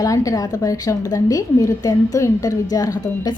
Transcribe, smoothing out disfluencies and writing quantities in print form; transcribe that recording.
ఎలాంటి రాత పరీక్ష ఉండదండి. మీరు 10th inter విద్యార్హత ఉంటే.